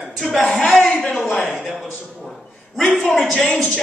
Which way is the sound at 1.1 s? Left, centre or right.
Centre.